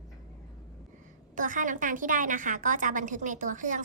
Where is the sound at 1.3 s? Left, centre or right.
Right.